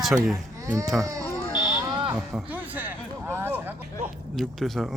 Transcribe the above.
차기 연타. 아하. 6대4.